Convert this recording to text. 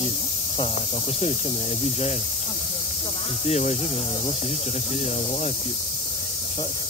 Enfin, pas accostée, mais tu sais, mais elle vit déjà elle. J'étais, ouais, moi c'est juste rester à l'endroit et puis. Enfin,